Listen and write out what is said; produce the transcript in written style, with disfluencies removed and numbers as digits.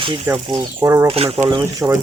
বড় রকমের প্রবলেম হয়েছে সবাই।